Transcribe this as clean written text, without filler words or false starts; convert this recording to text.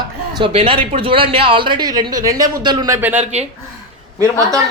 So బెనర్ ఇప్పుడు చూడండి, already రెండే ముద్దలు ఉన్నాయి బెనర్కి. మీరు మొత్తం.